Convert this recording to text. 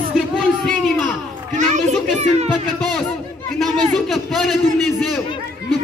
Străpuns inima, când am văzut că sunt păcătos, când am văzut că fără Dumnezeu nu